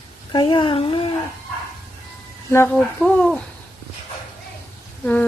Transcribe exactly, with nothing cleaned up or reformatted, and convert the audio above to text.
Kaya nga. Naku po. Mm.